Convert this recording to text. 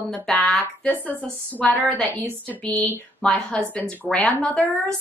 In the back. This is a sweater that used to be my husband's grandmother's.